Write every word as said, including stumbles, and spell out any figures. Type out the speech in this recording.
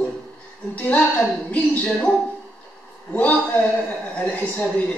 انطلاقا من الجنوب وعلى حساب.